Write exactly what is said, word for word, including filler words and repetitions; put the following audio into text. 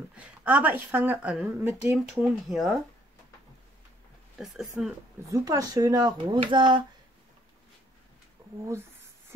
Aber ich fange an mit dem Ton hier. Das ist ein super schöner rosa, Rosé.